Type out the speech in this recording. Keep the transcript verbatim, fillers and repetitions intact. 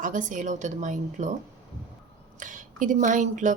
బాగా సేల్ అవుతుంది మా ఇంట్లో. ఇది మా ఇంట్లో.